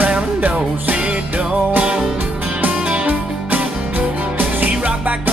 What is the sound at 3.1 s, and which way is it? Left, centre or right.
Music, right.